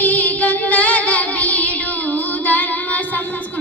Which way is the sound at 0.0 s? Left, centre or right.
Left.